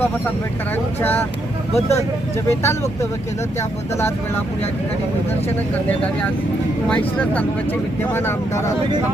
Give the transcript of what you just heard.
बाबासाहेब आंबेडकरांच्या बद्दल जे बेताल वक्तव्य केलं, त्याबद्दल आज वेळापूर या ठिकाणी निदर्शनं करण्यात आली. आज माळशिरस तालुक्याचे विद्यमान आमदार.